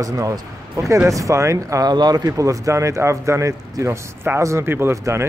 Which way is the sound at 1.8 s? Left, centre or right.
Right.